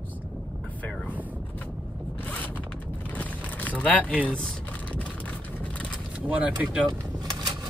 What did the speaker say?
Ferrum. So that is what I picked up.